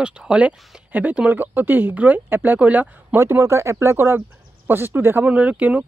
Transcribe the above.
হ'লে সেইবাবে তোমালোকে অতি শীঘ্ৰেই এপ্লাই কৰিলা। মই তোমালোকক এপ্লাই কৰা প্ৰচেছটো দেখাব নোৱাৰোঁ, কিয়নো।